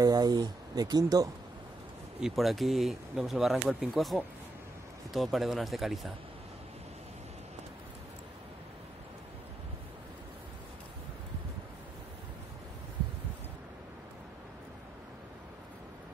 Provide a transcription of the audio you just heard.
Ahí de Quinto, y por aquí vemos el barranco del Pincuejo y todo paredonas de caliza.